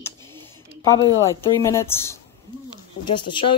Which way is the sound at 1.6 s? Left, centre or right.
Centre.